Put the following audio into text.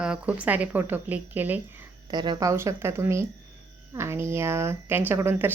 खूप सारे photo click केले. तर पाहू शकता तुम्ही. आणि त्यांच्याकडून तर.